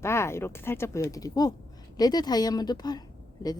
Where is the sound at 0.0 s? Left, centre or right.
Centre.